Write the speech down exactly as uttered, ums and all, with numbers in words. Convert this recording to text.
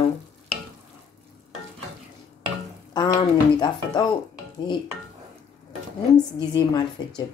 በጣም ነው የሚጣፍጠው። ይሄ ምንም ጊዜም አልፈጀም።